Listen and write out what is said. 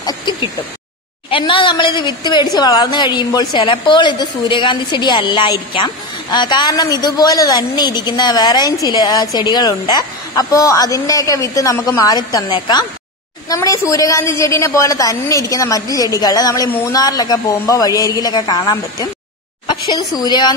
ഒക്കെ കിട്ടും. എന്നാൽ നമ്മളിത് വിത്ത് മേടിച്ച് വളർന്നു കഴിയുമ്പോൾ ചിലപ്പോൾ ഇത് സൂര്യകാന്തി ചെടി അല്ലായിരിക്കാം. കാരണം ഇതുപോലെ തന്നെ ഇരിക്കുന്ന വേറെയും ചില ചെടികളുണ്ട്. അപ്പോൾ അതിന്റെയൊക്കെ വിത്ത് നമുക്ക് മാറി തന്നേക്കാം. നമ്മുടെ ഈ സൂര്യകാന്തി ചെടീനെ പോലെ തന്നെ ഇരിക്കുന്ന മറ്റു ചെടികൾ നമ്മൾ ഈ മൂന്നാറിലൊക്കെ പോകുമ്പോൾ വഴിയരികിലൊക്കെ കാണാൻ പറ്റും. പക്ഷെ ഇത് സൂര്യകാന്തി